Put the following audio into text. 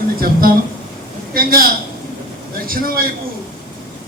చెప్తాను. ముఖ్యంగా దక్షిణం వైపు.